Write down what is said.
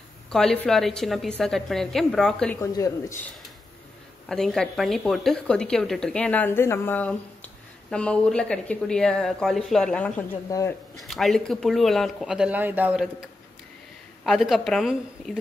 காலிஃப்ளவரை சின்ன பீஸாக கட் பண்ணியிருக்கேன். ப்ராக்கலி கொஞ்சம் இருந்துச்சு, அதையும் கட் பண்ணி போட்டு கொதிக்க விட்டுட்ருக்கேன். ஏன்னா வந்து நம்ம ஊரில் கிடைக்கக்கூடிய காலிஃப்ளவர்லாம் கொஞ்சம் இந்த அழுக்கு புழுவெல்லாம் இருக்கும், அதெல்லாம் இதாகிறதுக்கு. அதுக்கப்புறம் இது.